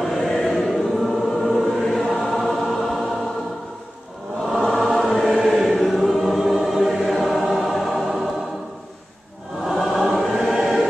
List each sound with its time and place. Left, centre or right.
0.3 s choir: centre
4.5 s choir: centre
9.7 s choir: centre